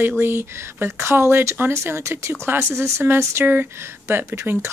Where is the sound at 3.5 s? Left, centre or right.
Right.